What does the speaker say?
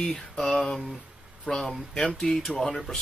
From empty to 100%